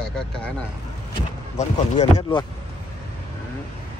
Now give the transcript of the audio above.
Các cái là vẫn còn nguyên hết luôn. Đấy.